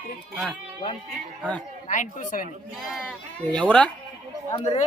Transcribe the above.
ಹಾಂ. 1 927. ಯಾವ್ರ? ಅಂದ್ರೆ.